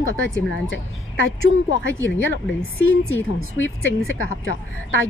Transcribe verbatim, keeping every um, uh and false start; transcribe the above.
國都係佔兩席，但係中國喺二零一六年先至同 SWIFT 正式嘅合作，但係。